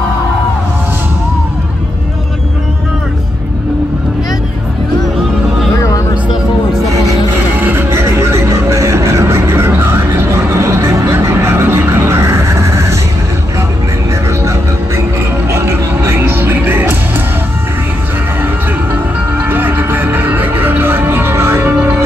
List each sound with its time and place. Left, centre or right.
5.8 s music: left
7.5 s music: right
15.5 s music: right
19.3 s music: right